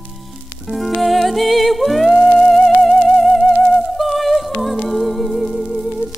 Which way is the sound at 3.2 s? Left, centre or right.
Centre.